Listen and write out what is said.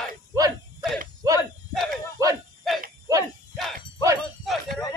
1, 1, 1, 1, 1.